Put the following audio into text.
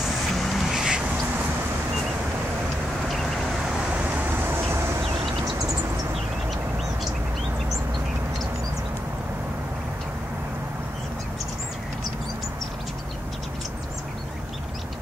(no speech)